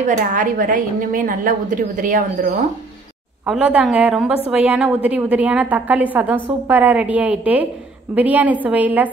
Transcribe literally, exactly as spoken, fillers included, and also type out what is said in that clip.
வர ஆறி வர இன்னுமே நல்லா உதிரி உதிரியாக வந்துடும். அவ்வளோதாங்க, ரொம்ப சுவையான உதிரி உதிரியான தக்காளி சாதம் சூப்பராக ரெடி ஆகிட்டு பிரியாணி சுவையில்.